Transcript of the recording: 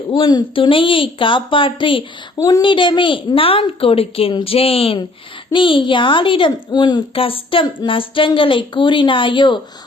உன் துணையை காப்பாற்றி உன்னிடமே நான் கொடுக்கின்றேன். நீ யாரிடம் உன் கஷ்டம் நஷ்டங்களை கூறினாயோ